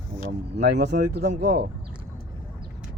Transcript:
নাই মাছ দিতে দাম কো।